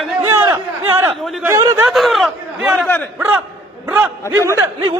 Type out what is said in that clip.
നീ ആരാ? നീ ആരാ? നീ അവരെ ദേഹത്തൊന്നും വിടടാ. നീ ആരാ? വിടടാ, വിടടാ. നീ ഉണ്ട്, നീ.